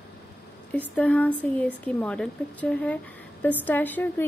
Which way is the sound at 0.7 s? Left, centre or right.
Centre.